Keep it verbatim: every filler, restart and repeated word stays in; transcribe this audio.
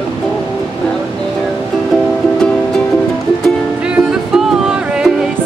Cold mountain air. Through the forest.